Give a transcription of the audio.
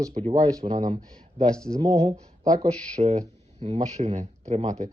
Сподіваюсь, вона нам дасть змогу також машини тримати.